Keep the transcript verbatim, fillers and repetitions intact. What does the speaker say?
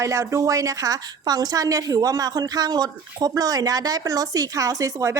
แล้วด้วยนะคะ ฟังก์ชันเนี่ยถือว่ามาค่อนข้างรถครบเลยนะ ได้เป็นรถสีขาวสวยๆ